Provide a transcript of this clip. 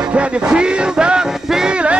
Can you feel the feeling?